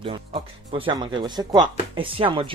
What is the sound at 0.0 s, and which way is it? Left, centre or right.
Speech, centre.